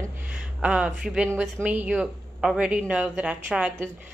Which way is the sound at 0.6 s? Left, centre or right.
Centre.